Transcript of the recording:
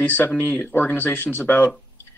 These 70 organizations about.